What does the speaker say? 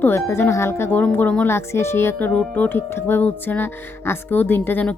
তো একটা যেন হালকা গরম গরমও লাগছে, সেই একটা রোদটাও ঠিকঠাকভাবে উঠছে না। আজকেও দিনটা যেন।